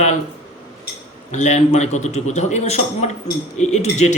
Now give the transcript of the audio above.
Land মানে কতটুকু, যখন এগুলো সব মানে A to Z.